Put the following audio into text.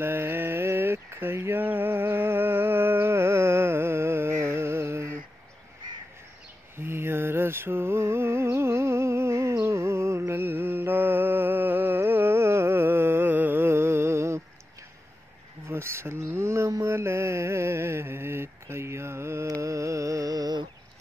अलैका या रसूल अल्लाह वसल्लम अलैका या।